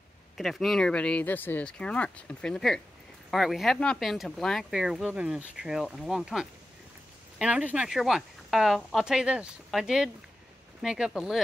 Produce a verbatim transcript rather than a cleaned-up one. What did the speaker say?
Good afternoon, everybody. This is Karen Martz and Friend the Parrot. All right, we have not been to Black Bear Wilderness Trail in a long time, and I'm just not sure why. Uh, I'll tell you this. I did make up a list.